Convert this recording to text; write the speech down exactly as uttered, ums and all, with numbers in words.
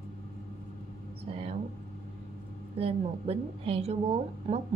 sáu, lên một bính hàng số bốn, móc.